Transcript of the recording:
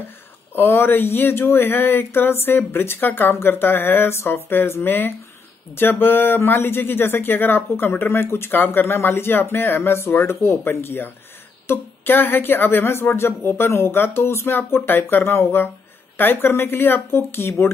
और ये जो है एक तरह से ब्रिज का काम करता है सॉफ्टवेयर में। जब मान लीजिए कि जैसे कि अगर आपको कंप्यूटर में कुछ काम करना है, मान लीजिए आपने MS Word को ओपन किया, तो क्या है कि अब MS Word जब ओपन होगा तो उसमें आपको टाइप करना होगा। टाइप करने के लिए आपको कीबोर्ड।